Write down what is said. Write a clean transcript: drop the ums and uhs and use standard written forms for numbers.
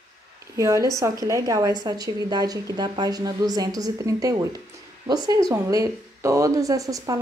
E olha só que legal essa atividade aqui da página 238. Vocês vão ler todas essas